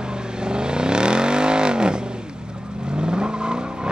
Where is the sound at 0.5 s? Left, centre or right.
Right.